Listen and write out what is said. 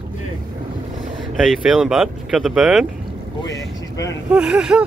How you feeling, bud? Got the burn? Oh yeah, she's burning.